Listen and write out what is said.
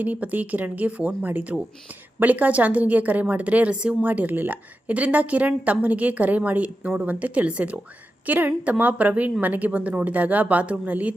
ಪತಿ ಕಿರಣ್ಗೆ ಫೋನ್ ಮಾಡಿದ್ರು. ಬಳಿಕ ಚಾಂದಿನಿಗೆ ಕರೆ ಮಾಡಿದ್ರೆ ರಿಸೀವ್ ಮಾಡಿರಲಿಲ್ಲ. ಇದರಿಂದ ಕಿರಣ್ ತಮ್ಮನಿಗೆ ಕರೆ ಮಾಡಿ ನೋಡುವಂತೆ ತಿಳಿಸಿದ್ರು. ಕಿರಣ್ ತಮ್ಮ ಪ್ರವೀಣ್ ಮನೆಗೆ ಬಂದು ನೋಡಿದಾಗ ಬಾತ್ರೂಮ್ನಲ್ಲಿ.